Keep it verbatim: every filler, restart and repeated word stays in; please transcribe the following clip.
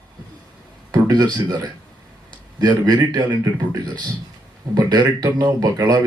Producers ಇದ್ದಾರೆ. They are very talented producers. ಒಬ್ಬ ಡೈರೆಕ್ಟರ್ನ, ಒಬ್ಬ ಕಲಾವಿದ.